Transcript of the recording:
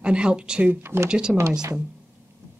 and helped to legitimize them.